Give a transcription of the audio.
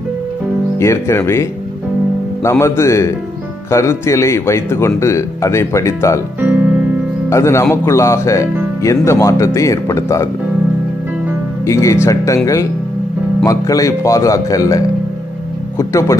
ஏற்கனவே நமது கருத்தியலை வைத்துக்கொண்டு அதை படித்தால் அது நமக்குள்ளாக எந்த மாற்றத்தையும் ஏற்படுத்தாது. இங்கே சட்டங்கள் மக்களை பாதுகாக்க அல்ல, குற்றப்படுத்த.